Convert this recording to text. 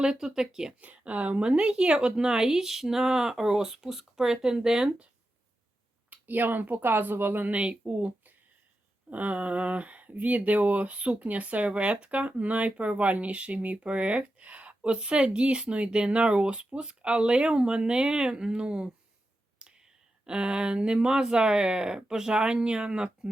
Але то таке. У мене є одна річ на розпуск, претендент. Я вам показувала неї у відео сукня-серветка, найпровальніший мій проєкт. Оце дійсно йде на розпуск, але у мене, ну, нема зараз бажання.